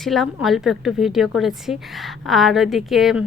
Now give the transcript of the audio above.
ছিলাম, অল্প একটু ভিডিও করেছি। আর ওইদিকে।